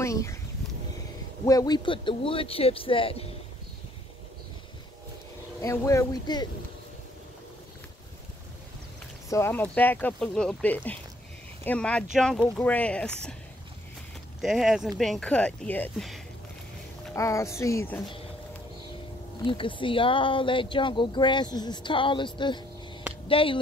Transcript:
Where we put the wood chips at and where we didn't. So I'm gonna back up a little bit in my jungle grass that hasn't been cut yet all season. You can see all that jungle grass is as tall as the daylilies.